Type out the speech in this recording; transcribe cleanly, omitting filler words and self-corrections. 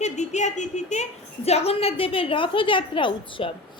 দ্বিতীয়া তিথিতে জগন্নাথ দেবের রথযাত্রা উৎসব।